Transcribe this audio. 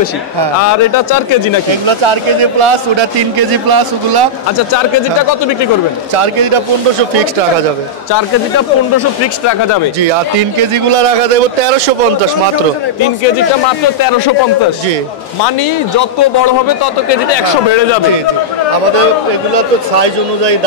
বেশি। হ্যাঁ। আর এটা 4 কেজি নাকি? এগুলো 4 কেজি প্লাস, ওটা 3 কেজি প্লাস ওগুলা। আচ্ছা, 4 কেজিটা কত বিক্রি করবেন? 4 কেজিটা 1500 ফিক্সড রাখা যাবে। 4 কেজিটা 1500 ফিক্সড রাখা যাবে। জি, আর 3 কেজি গুলা রাখা যাবে 1350 মাত্র। 3 কেজিটা মাত্র 1350। জি। মানে যত বড় হবে তত কেজিতে 100 বেড়ে যাবে। জি, জি। আমাদের এগুলো তো সাইজ অনুযায়ী।